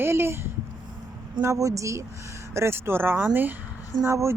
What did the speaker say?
На воді, ресторани на воді.